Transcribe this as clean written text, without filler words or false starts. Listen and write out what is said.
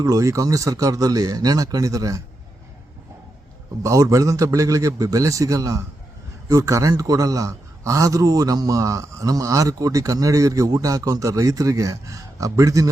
ಈ ಕಾಂಗ್ರೆಸ್ ಸರ್ಕಾರದಲ್ಲಿ ನೇಣಾಕೊಂಡಿದ್ದಾರೆ. ಅವ್ರು ಬೆಳೆದಂಥ ಬೆಳೆಗಳಿಗೆ ಬೆಲೆ ಸಿಗಲ್ಲ, ಇವ್ರು ಕರೆಂಟ್ ಕೊಡಲ್ಲ. ಆದರೂ ನಮ್ಮ ನಮ್ಮ 6 ಕೋಟಿ ಕನ್ನಡಿಗರಿಗೆ ಊಟ ಹಾಕುವಂಥ ರೈತರಿಗೆ ಆ ಬಿಡದಿನ.